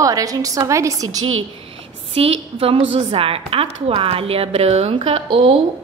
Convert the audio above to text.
Agora a gente só vai decidir se vamos usar a toalha branca ou